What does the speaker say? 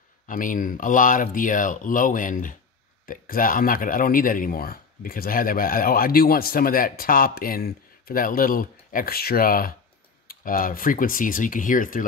I mean, a lot of the low end, because I don't need that anymore because I had that. But I do want some of that top end for that little extra frequency so you can hear it through.